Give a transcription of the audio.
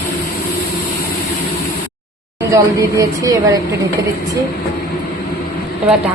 জল দিয়ে দিয়েছি, এবার একটু ঢেকে দিচ্ছি। এবার।